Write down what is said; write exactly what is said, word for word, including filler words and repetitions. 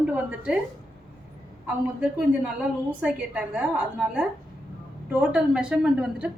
வந்துட்டு அவங்க வந்து கொஞ்சம் நல்லா லூஸாக கேட்டாங்க. அதனால டோட்டல் மெஷர்மெண்ட் வந்துட்டு.